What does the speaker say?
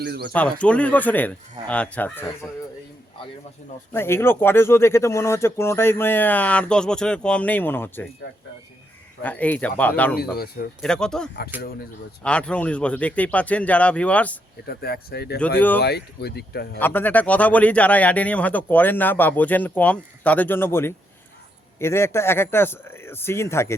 বাবা, 40 বছরের? আচ্ছা আচ্ছা আচ্ছা। এই আগের মাসে নষ্ট। না, এগুলো কটেজও দেখে তো মনে হচ্ছে কোনোটাই মানে 8-10 বছরের কম নেই মনে হচ্ছে। এইটা একটা আছে। হ্যাঁ, এইটা বাহ, দারুণ। 18-19 বছর। এটা কত? 18-19 বছর। 18-19 বছর। দেখতেই পাচ্ছেন যারা ভিউয়ার্স। এটাতে এক সাইডে যদিও হোয়াইট, ওই দিকটা আপনাদের একটা কথা বলি, যারা অ্যাডেনিয়াম হয়তো করেন না বা বোঝেন কম, তাদের জন্য বলি, এদের একটা এক একটা সিজন থাকে।